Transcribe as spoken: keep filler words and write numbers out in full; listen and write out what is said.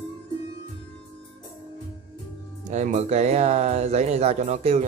Đây, mở cái giấy này ra cho nó kêu.